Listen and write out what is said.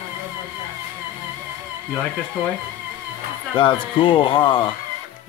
You like this toy? That's cool, huh?